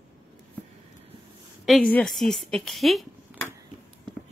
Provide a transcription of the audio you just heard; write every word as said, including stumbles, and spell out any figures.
Exercice écrit.